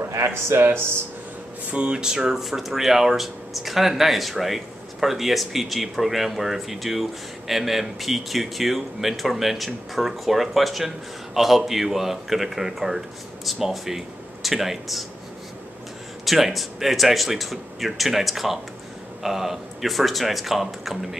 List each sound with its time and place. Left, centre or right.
0.3 s speech: right
1.7 s speech: right
2.0 s speech: centre
16.3 s speech: centre